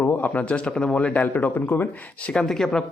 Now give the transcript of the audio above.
আপনার জাস্ট আপনাদের মোবাইলে dial pad open করবেন, সেখান থেকে আপনার।